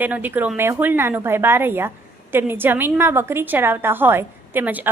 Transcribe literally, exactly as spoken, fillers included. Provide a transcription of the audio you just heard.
તેનો દીકરો મેહુલ નાનુભાઈ બારૈયા તેમની જમીનમાં બકરી ચરાવતા હોય તેમજ.